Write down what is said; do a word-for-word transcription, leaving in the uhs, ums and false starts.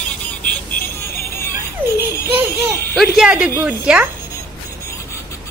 उठ गया डुगू, उठ गया।